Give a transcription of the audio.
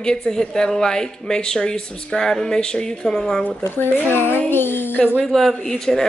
Forget to hit that like, make sure you subscribe, and make sure you come along with the family, because we love each and